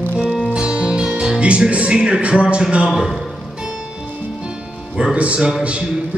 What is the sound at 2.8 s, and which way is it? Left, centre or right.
Music, centre.